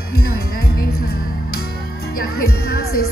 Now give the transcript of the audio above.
ให้หน่อยได้ไหมคะ อยากเห็นภาพส